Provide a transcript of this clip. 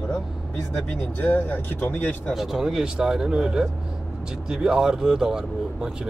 Biz de binince ya 2 tonu geçti araba. 2 tonu geçti, aynen öyle. Evet. Ciddi bir ağırlığı da var bu makine.